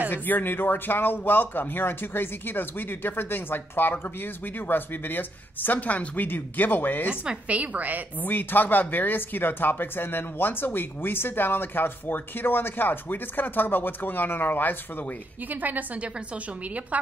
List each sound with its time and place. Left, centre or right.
0.1 s speech: left
7.1 s a woman's voice: right
8.2 s speech: left
15.5 s a woman's voice: right